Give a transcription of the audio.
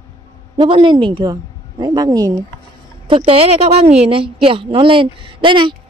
Nó vẫn lên bình thường. Đấy, bác nhìn. Thực tế đây các bác nhìn này, kìa, nó lên. Đây này.